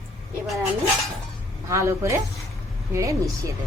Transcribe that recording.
এবার আমি ভালো করে নেড়ে মিশিয়ে দেব।